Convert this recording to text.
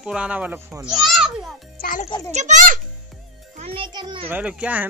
पुराना वाला फोन है। चालू कर दे। चुप, फोन नहीं करना। तो भाई लोग क्या है।